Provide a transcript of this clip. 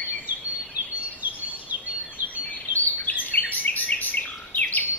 (no speech)